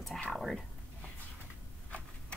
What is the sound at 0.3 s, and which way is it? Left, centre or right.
Whispering, centre.